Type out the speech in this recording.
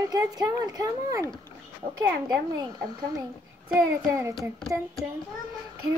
Good, come on, come on. Okay, I'm coming. I'm coming. Dun, dun, dun, dun, dun. Can